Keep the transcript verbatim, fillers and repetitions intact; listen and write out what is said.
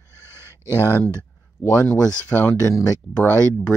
And one was found in McBride,